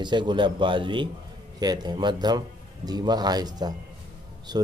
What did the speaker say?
इसे गुल अब्बास भी कहते हैं। मध्यम, धीमा, आहिस्ता।